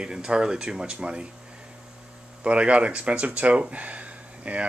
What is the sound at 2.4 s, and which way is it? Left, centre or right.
Speech, right.